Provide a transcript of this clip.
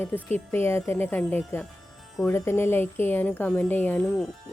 Skip ചെയ്യാതെ തന്നെ കണ്ടേക്കുക. കൂടെ തന്നെ ലൈക്ക് ചെയ്യാനും കമൻറ്റ് ചെയ്യാനും.